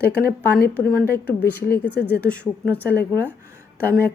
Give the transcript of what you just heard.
তো এখানে পানির পরিমাণটা একটু বেশি লেগেছে, যেহেতু শুকনো চালের গুঁড়া। তো আমি।